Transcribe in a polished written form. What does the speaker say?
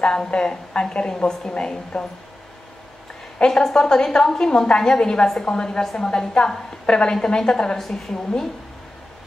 Anche il rimboschimento. E il trasporto dei tronchi in montagna avveniva secondo diverse modalità, prevalentemente attraverso i fiumi.